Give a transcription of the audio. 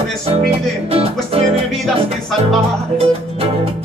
Despide, pues tiene vidas que salvar.